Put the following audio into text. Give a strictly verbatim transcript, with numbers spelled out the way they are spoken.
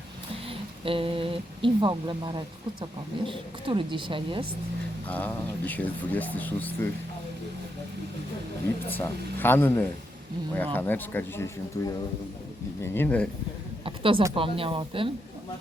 Yy, I w ogóle, Mareczku, co powiesz? Który dzisiaj jest? A, dzisiaj jest dwudziestego szóstego lipca. Hanny. Moja No. Haneczka dzisiaj świętuje imieniny. A kto zapomniał o tym?